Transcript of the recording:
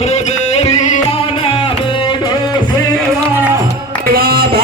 देरियाना बेटो सेवा।